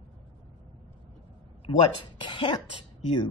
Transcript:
What can't you